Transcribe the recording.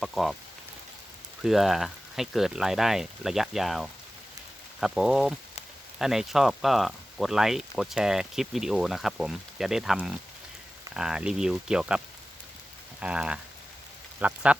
ประกอบ เพื่อให้เกิดรายได้ระยะยาว ครับผม ถ้าในชอบก็กดไลค์กดแชร์คลิปวิดีโอนะครับผมจะได้ทำ รีวิวเกี่ยวกับ หลักทรัพย์